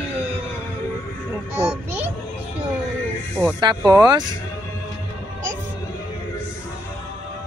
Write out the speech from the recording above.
Opo. Oh, tapos? It's